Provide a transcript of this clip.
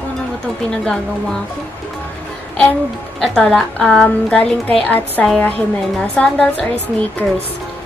Ano ba itong pinagagawa ko? And, ito, galing kay @Syra Jimena, sandals or sneakers?